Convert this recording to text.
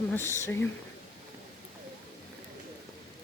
Машин.